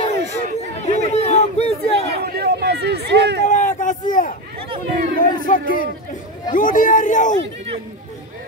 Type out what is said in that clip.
UDA Kwizia. UDA Masisi. Kasia. Fucking UDA Riau.